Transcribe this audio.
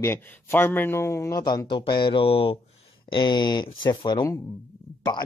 Farmer no, no tanto, pero se fueron.